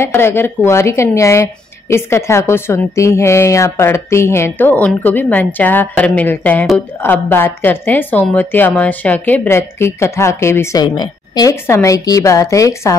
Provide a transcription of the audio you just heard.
और अगर कुंवारी कन्याएं इस कथा को सुनती हैं या पढ़ती हैं तो उनको भी मनचाहा वर मिलता है। तो अब बात करते हैं सोमवती अमावस्या के व्रत की कथा के विषय में। एक समय की बात है, एक।